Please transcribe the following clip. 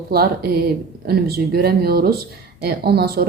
Önümüzü göremiyoruz. Ondan sonra.